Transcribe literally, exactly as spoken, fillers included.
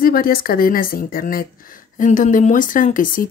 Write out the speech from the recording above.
De varias cadenas de internet, en donde muestran que sí.